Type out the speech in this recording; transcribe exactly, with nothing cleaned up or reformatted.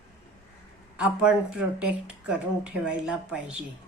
आपण प्रोटेक्ट करून ठेवायला पाहिजे.